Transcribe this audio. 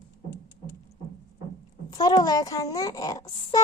Far olarak anne.